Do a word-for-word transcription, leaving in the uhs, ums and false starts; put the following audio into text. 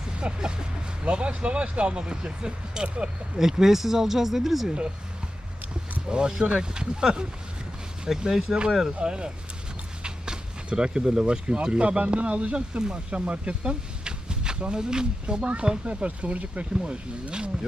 Lavaş lavaş da almadın kesin. Ekmeği siz alacağız dediniz ya. Lavaş yok ekmek. Ekmeği içine koyarız. Aynen. Trakya'da lavaş kültürü yok. Hatta benden alacaktım akşam marketten. Sonra dedim çoban salata yaparız. Kıvırcıkla kim uğraşıyor?